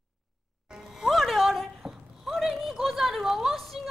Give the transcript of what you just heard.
あれあれ、あれにござるはわしが。